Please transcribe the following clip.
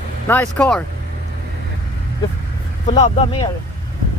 Nice car. Du får ladda mer.